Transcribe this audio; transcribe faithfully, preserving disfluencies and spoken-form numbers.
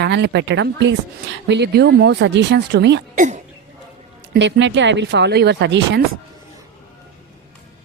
ఛానల్ని పెట్టడం. Please will you give more suggestions to me? Definitely I will follow your suggestions.